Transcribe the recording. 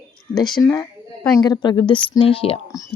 ദക്ഷിണ ഭയങ്കര പ്രകൃതി സ്നേഹിയാണ്.